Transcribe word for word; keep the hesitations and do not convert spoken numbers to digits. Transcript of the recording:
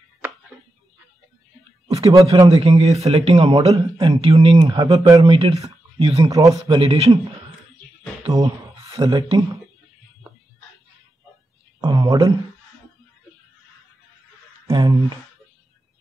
उसके बाद फिर हम देखेंगे selecting a model and tuning hyperparameters using cross validation। तो selecting a model and।